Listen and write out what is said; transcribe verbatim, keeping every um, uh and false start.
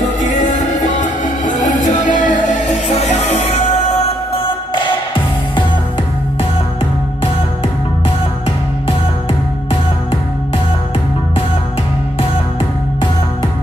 Looking.